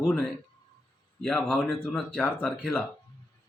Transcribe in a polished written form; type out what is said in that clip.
होऊ नये या भावनेतूनच 4 तारखेला.